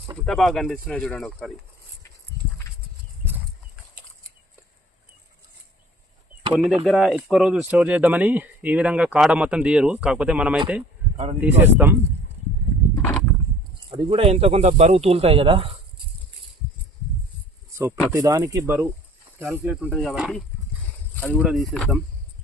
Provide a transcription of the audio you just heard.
ఎంత బాగా కనిపిస్తున్నాయి చూడండి ఒకసారి. కొన్ని దగ్గర ఎక్కువ రోజులు స్టోర్ చేద్దామని ఈ విధంగా కాడ మొత్తం తీయరు, కాకపోతే మనమైతే తీసేస్తాం. అది కూడా ఎంత కొంత బరువు తూలుతాయి కదా. సో ప్రతిదానికి బరువు క్యాల్కులేట్ ఉంటుంది కాబట్టి అది కూడా తీసేస్తాం.